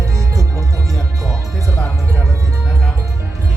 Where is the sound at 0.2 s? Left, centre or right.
Right.